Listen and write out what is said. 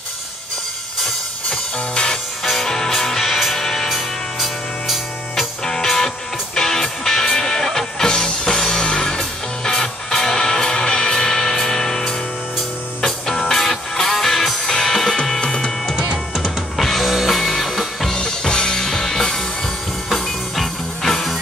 (no speech)